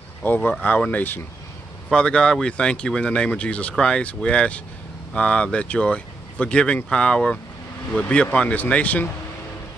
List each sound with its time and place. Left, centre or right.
0.2 s speech: left
1.9 s speech: centre